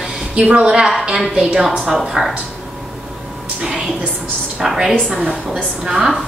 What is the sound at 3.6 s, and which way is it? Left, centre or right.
Music, centre.